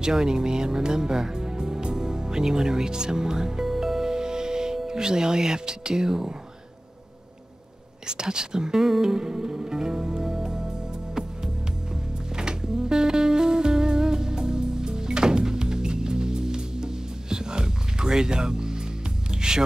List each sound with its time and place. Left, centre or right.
0.0 s speech: centre
8.1 s music: centre